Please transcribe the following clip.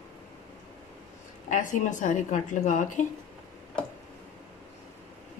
ऐसे ही मैं सारे कट लगा के।